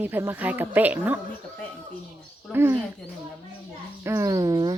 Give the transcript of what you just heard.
มีไผมาขายกับแป้งเนาะ บ่มีกระแป้งปีนี้นะกูลงไปแย่งเทื่อหนึ่งแล้วมันยังบ่มี อืม